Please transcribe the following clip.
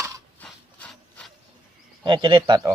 น่าจะได้ตัดออก